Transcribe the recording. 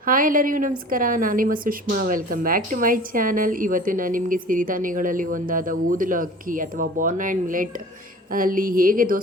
Hi ಎಲ್ಲರಿಗೂ ನಮಸ್ಕಾರ, ನಾನು ನಿಮ್ಮ Sushma. Welcome back to my channel. ಇವತ್ತು ನಾನು ನಿಮಗೆ ಸಿರಿಧಾನ್ಯಗಳಲ್ಲಿ ಒಂದಾದ ಊದಲು ಅಕ್ಕಿ ಅಥವಾ ಬಾರ್ನ್ಯಾರ್ಡ್ ಮಿಲೆಟ್ ಅಲ್ಲಿ ಹೇಗೆ ದೋಸೆ.